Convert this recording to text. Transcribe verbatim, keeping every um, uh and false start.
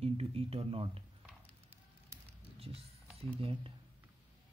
into it or not. Just see that.